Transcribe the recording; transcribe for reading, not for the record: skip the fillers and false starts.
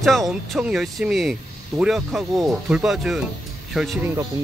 진짜 엄청 열심히 노력하고 돌봐준 결실인가 봅니다.